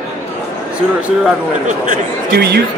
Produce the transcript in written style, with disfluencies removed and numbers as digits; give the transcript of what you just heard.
Sooner rather than later. Do you?